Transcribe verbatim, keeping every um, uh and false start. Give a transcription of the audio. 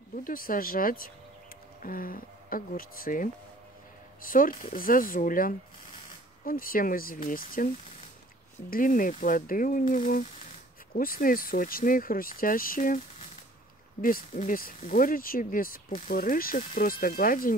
Буду сажать э, огурцы. Сорт Зозуля. Он всем известен. Длинные плоды у него. Вкусные, сочные, хрустящие. Без, без горечи, без пупырышек. Просто гладенькие.